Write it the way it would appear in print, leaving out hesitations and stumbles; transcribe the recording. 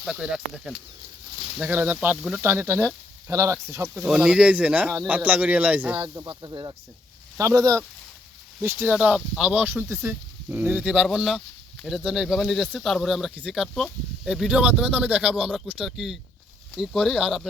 করে রাখছে, দেখেন দেখেন ওই পাটগুলো টানে টানে ফেলা রাখছে সব কিছু। ও নিরেছে না? হ্যাঁ, নিরে। পাতলা করে হেলাইছে। হ্যাঁ, একদম পাতলা করে রাখছে। তা আমরা যে বৃষ্টির একটা আবহাওয়া শুনতেছি, নিতে পারবো না, এটার জন্য এইভাবে নিয়ে যাচ্ছি। তারপরে আমরা খিচি কাটবো। এই ভিডিওর মাধ্যমে তো আমি দেখাবো আমরা কুষ্টার কি ই করি। আর আপনি।